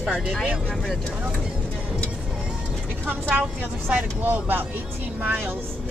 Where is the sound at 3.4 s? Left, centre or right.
Right.